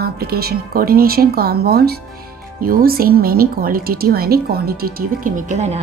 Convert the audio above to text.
Application: coordination compounds use in many qualitative and quantitative chemical.